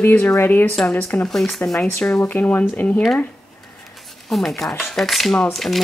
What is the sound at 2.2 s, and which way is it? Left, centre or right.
Speech, left.